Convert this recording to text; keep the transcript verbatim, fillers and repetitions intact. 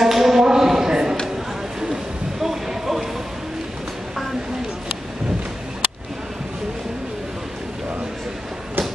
Washington.